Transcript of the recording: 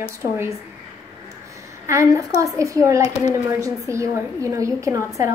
Your stories. And of course, if you're like in an emergency or you cannot set